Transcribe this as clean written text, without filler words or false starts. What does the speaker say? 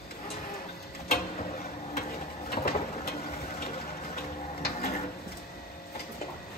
(no speech)